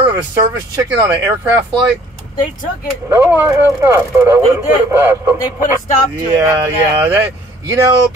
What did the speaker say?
Heard of a service chicken on an aircraft flight? They took it. No, I have not, but I wouldn't put it past them. They put a stop to it. Yeah. That, you know,